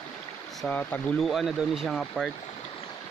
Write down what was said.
Sa Tagoloan na daw ni siya nga part.